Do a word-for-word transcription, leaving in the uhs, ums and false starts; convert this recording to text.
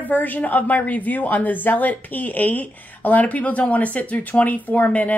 Version of my review on the Zealot P eight. A lot of people don't want to sit through twenty-four minutes.